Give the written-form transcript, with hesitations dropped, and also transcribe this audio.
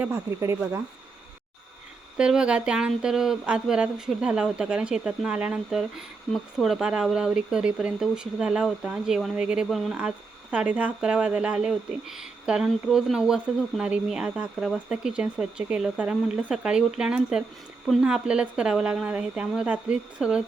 भाकरीकडे बघा. तर बघा, त्यानंतर आज बराच उशीर झाला होता, कारण शेतातनं आल्यानंतर मग थोडंफार आवरावरी करेपर्यंत उशीर झाला होता. जेवण वगैरे बनवून आज 10:30 11 वाजायला आले होते, कारण रोज 9 वाजता झोपणारी मी आज 11 वाजता किचन स्वच्छ केलं, कारण म्हटलं सकाळी उठल्यानंतर पुन्हा आपल्यालाच करावं लागणार आहे, त्यामुळे रात्रीच सगळं.